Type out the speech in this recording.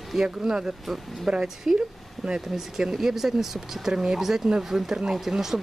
Я говорю, надо брать фильм на этом языке, и обязательно с субтитрами, и обязательно в интернете, ну, чтобы